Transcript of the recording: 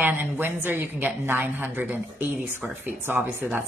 And in Windsor, you can get 980 square feet. So obviously that's